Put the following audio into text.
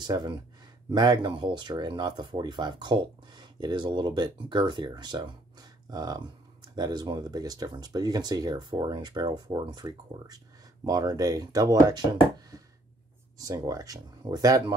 Magnum holster and not the 45 Colt. It is a little bit girthier, so that is one of the biggest difference. But you can see here, 4-inch barrel, 4 3/4. Modern day double action, single action. With that in mind,